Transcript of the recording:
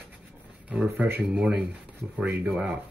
A refreshing morning before you go out.